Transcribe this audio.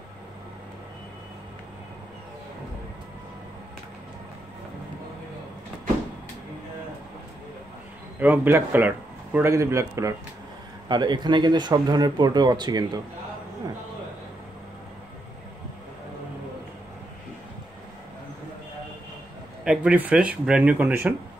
এবং black colour, পুরোটা কিন্তু ব্ল্যাক কালার। আর এখানে কিন্তু সব ধরনের পোর্টও আছে কিন্তু। হ্যাঁ, একবারই fresh, brand new condition.